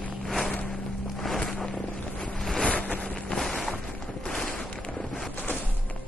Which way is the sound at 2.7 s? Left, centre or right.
Left.